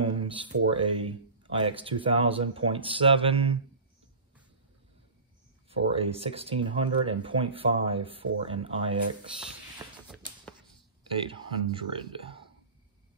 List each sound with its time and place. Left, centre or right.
0.0 s speech: centre
5.7 s speech: centre
11.2 s speech: centre